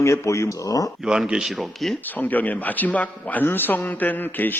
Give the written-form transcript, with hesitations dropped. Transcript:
보임서 요한계시록이 성경의 마지막 완성된 계시.